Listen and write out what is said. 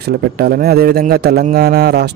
పెట్టాలని, అదేవిధంగా తెలంగాణ రాష్ట్ర.